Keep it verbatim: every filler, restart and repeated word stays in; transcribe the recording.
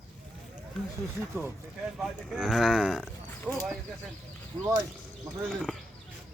হ্যাঁ। ভাই।